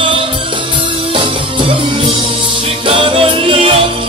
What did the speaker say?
Luccicano gli occhi.